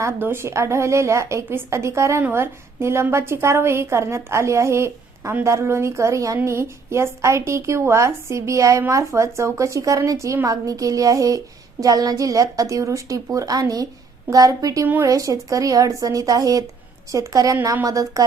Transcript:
दोषी आढळलेल्या 21 अधिकाऱ्यांवर निलंबनाची कारवाई करण्यात आली आहे. आमदार लोणीकर यांनी SIT किंवा CBI मार्फत चौकशी करण्याची मागणी केली आहे. जालना जिल्ह्यात अतिवृष्टी, पूर आणि गारपिटीमुळे शेतकरी अडचणीत आहेत. शेतकऱ्यांना मदत.